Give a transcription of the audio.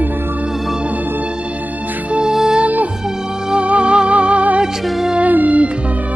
春花正开。